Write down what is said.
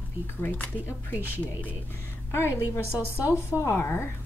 Be greatly appreciated. All right, Libra, so far,